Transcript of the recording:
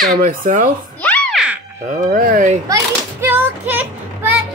By myself? Yeah. All right. But you still kiss, but.